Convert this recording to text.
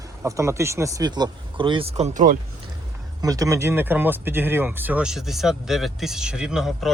Автоматичне світло, круїз-контроль, мультимедійне кермо з підігрівом. Всього 69 тисяч рідного пробігу.